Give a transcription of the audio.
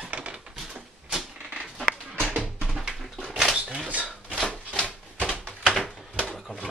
Let's go downstairs. Back onto